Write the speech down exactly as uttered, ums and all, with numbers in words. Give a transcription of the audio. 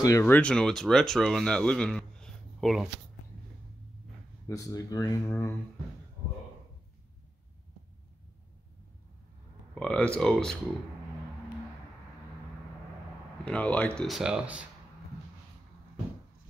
The original, it's retro in that living room. Hold on. This is a green room. Wow, that's old school. And I like this house.